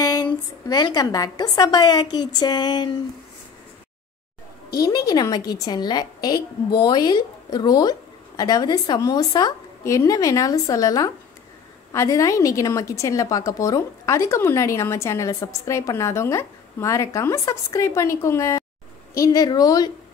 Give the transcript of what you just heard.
Friends, welcome back to Sabaya Kitchen. இன்றைக்கி நம்ம கிச்சனில் egg boil role, அதாவது சமோசா, என்ன வேணாலும் சொல்லலாம், அதுதான் இன்றைக்கி நம்ம கிச்சனில் பார்க்க போகிறோம். அதுக்கு முன்னாடி நம்ம சேனலை சப்ஸ்கிரைப் பண்ணாதவங்க மறக்காமல் சப்ஸ்கிரைப் பண்ணிக்கோங்க. இந்த ரோல்